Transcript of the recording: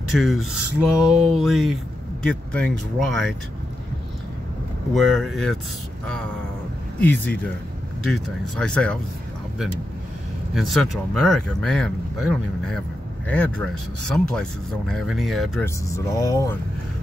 To slowly get things right where it's easy to do things. Like I say, I've been in Central America, man, they don't even have addresses. Some places don't have any addresses at all, and